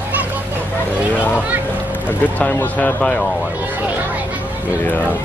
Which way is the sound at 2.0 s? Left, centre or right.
Left.